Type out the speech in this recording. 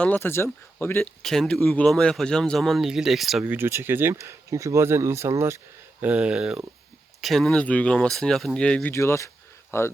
Anlatacağım. Ama bir de kendi uygulama yapacağım zamanla ilgili de ekstra bir video çekeceğim. Çünkü bazen insanlar kendiniz uygulamasını yapın diye videolar.